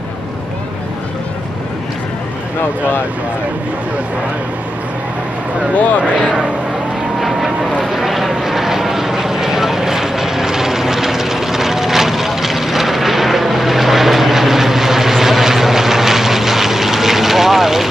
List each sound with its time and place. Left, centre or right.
6.2 s speech: right
7.2 s vehicle: centre